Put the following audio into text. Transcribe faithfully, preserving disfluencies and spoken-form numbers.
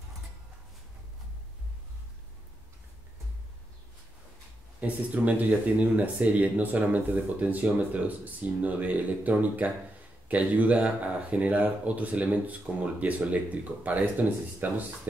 Este instrumento ya tiene una serie no solamente de potenciómetros, sino de electrónica que ayuda a generar otros elementos como el piezoeléctrico. Para esto necesitamos sistemas.